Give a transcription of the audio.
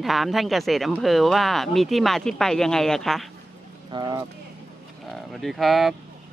ถามท่านเกษตรอำเภอว่ามีที่มาที่ไปยังไงอะคะ ครับ สวัสดีครับ